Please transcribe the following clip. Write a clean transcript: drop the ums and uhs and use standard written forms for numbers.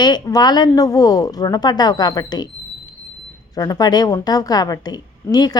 వాళ్ళని నువ్వు రుణపడ్డావు కాబట్టి, రుణపడే ఉంటావు కాబట్టి నీ.